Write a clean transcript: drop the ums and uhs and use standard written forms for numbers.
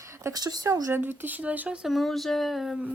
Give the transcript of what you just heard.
Так що все, вже 2026, ми вже.